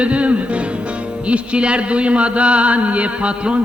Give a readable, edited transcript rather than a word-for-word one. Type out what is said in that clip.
İşçiler duymadan ye patron.